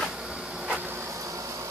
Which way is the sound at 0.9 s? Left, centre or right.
Right.